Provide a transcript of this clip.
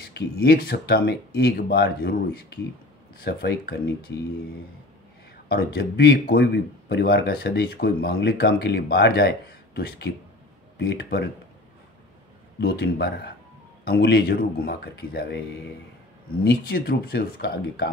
इसकी एक सप्ताह में एक बार ज़रूर इसकी सफाई करनी चाहिए। और जब भी कोई भी परिवार का सदस्य कोई मांगलिक काम के लिए बाहर जाए तो इसकी पीठ पर 2-3 बार अंगुली जरूर घुमा करके जावे, निश्चित रूप से उसका आगे काम।